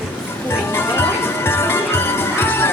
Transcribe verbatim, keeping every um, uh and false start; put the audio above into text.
Коло.